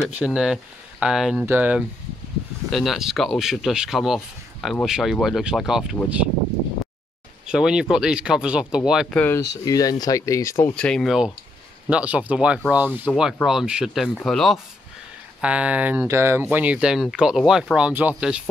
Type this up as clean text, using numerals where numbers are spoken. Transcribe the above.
Clips in there, and then that scuttle should just come off, and we'll show you what it looks like afterwards. So when you've got these covers off the wipers, you then take these 14mm nuts off the wiper arms. The wiper arms should then pull off, and when you've then got the wiper arms off, there's